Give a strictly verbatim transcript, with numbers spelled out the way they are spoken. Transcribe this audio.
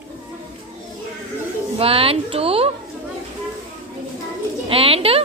One, two and.